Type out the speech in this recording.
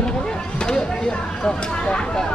Ayo, ayo. Kak.